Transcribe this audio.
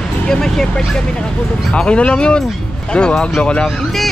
German Shepherd kami nakakulong. Akin na lang yun. Hindi, wag, loko lang. Hindi.